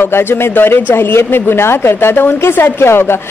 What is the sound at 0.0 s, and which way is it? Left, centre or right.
Speech, left.